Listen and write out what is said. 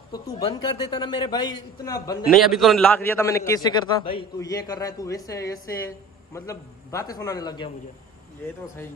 तो तू बंद कर देता ना मेरे भाई, इतना बंद। नहीं अभी तो लाख दिया था मैंने, कैसे करता? भाई तू ये कर रहा है, तू वैसे ऐसे, मतलब बातें सुनाने लग गया मुझे। ये तो सही।